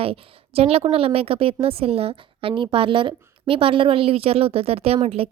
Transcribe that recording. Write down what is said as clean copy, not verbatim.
ज्यांना कोणाला मेकअप येत नसेल ना आणि मी पार्लरवाल्याला विचारलं होतं तर त्या म्हटलं.